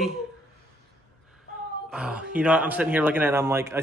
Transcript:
Oh, you know what? I'm sitting here looking at it, I'm like, I